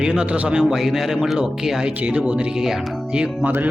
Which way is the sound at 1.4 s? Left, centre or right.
Centre.